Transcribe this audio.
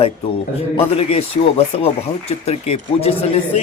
ಮೊದಲಿಗೆ ಶಿವ ಬಸವ ಭಾವಚಿತ್ರಕ್ಕೆ ಪೂಜೆ ಸಲ್ಲಿಸಿ.